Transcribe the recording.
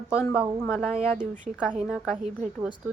पण भाऊ मला या दिवशी काही ना काही भेटवस्तू.